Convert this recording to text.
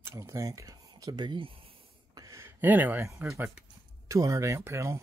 I don't think. It's a biggie. Anyway, there's my 200 amp panel.